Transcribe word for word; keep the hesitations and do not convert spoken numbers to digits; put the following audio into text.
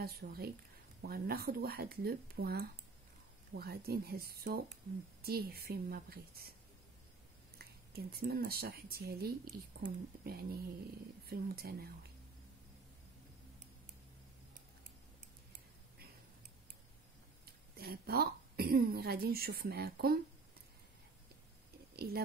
Souris وغناخد واحد le point وغادي نهزو نديه فين ما بغيت. كنتمنى الشرح ديالي يكون يعني في المتناول. دابا غادي نشوف معكم. الا.